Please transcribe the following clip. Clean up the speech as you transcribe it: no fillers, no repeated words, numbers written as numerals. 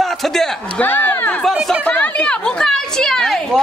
हाथ दे बरसत। खा लिया, भूखल छियै।